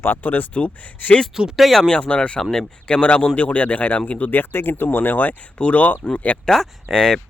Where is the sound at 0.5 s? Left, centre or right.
Left.